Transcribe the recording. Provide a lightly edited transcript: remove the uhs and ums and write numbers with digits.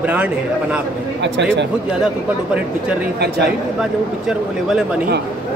Brand है अपन आप में। अच्छा, ये बहुत ज़्यादा super duper hit picture रही थी। अच्छा। जाहिर सी बात, जब वो पिक्चर वो लेवल में बनी। हाँ।